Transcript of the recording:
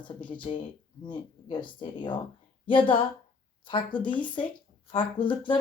Anlatabileceğini gösteriyor. Ya da farklı değilsek farklılıklara